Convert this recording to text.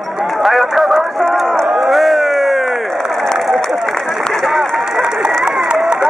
はい、お疲れ様でした。